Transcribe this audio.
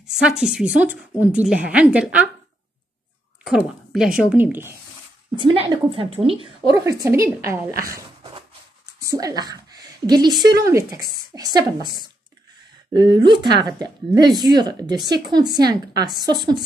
Satisfaisante، وندير لها عند ال A croix. بلا جاوبني مليح. نتمنى انكم فهمتوني. وروحوا للتمرين الآخر. السؤال الآخر قال لي selon le texte، حسب النص، l'outarde mesure de 55 à.